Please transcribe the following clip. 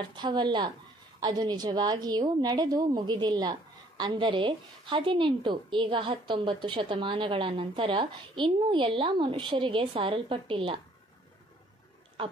ಅರ್ಥವಲ್ಲ, ಅದು ನಿಜವಾಗಿಯೂ ನಡೆದು ಮುಗಿದಿಲ್ಲ. ಅಂದರೆ 18, ಈಗ 19 ಶತಮಾನಗಳ ನಂತರ ಇನ್ನೂ ಎಲ್ಲ ಮನುಷ್ಯರಿಗೆ ಸಾರಲ್ಪಟ್ಟಿಲ್ಲ.